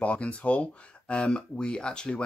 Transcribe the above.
Bargains haul. We actually went